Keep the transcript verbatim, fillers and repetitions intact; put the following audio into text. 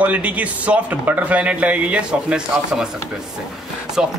Quality की soft butterfly net लगाई गई है। सॉफ्टनेस आप समझ सकते हो इससे। सॉफ्ट।